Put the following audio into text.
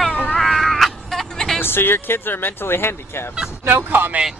So your kids are mentally handicapped? No comment.